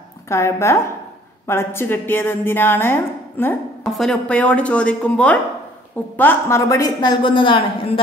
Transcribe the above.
കഅബ വളച്ചു കെട്ടിയത് എന്തിനാണ് എന്ന് നൗഫൽ ഉപ്പയോട് ചോദിക്കുമ്പോൾ ഉപ്പ മറുപടി നൽകുന്നതാണ്.